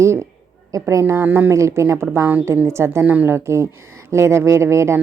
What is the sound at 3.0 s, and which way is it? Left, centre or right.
Speech, right.